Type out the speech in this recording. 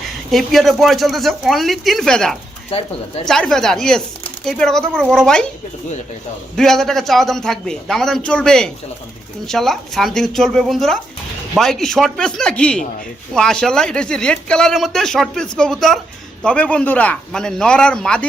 এই পেয়ারটা বয়স চলতেছে only 3 feather. 4 feather. 4 feather, yes. এই পেয়ারটা কত বড় বড় ভাই? এটা 2000 টাকা চাওয়া দাম। 2000 টাকা চাওয়া দাম থাকবে, দামাদাম চলবে? ইনশাল্লাহ সামথিং। ইনশাল্লাহ সামথিং চলবে বন্ধুরা। ভাই, কি শর্ট পেস নাকি? হ্যাঁ, red। মাশাল্লাহ, এটা হচ্ছে রেড কালারের মধ্যে শর্ট পেস কবুতর। তবে বন্ধুরা, মানে নর আর মাদি।